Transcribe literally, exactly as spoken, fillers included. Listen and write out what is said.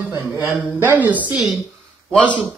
Thing. And then you see, once you